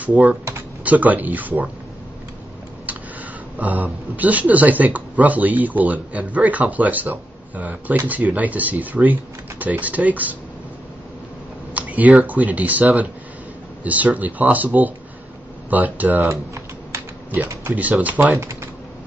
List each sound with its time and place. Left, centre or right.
0.0 s speech: right
3.5 s speech: right
11.7 s speech: right
13.8 s speech: right
16.3 s typing: right
17.4 s speech: right
18.0 s speech: right
18.3 s speech: right